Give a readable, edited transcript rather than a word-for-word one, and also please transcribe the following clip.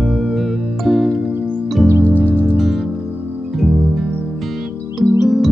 (no speech)